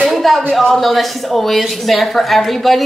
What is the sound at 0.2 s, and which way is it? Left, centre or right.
A woman's voice, centre.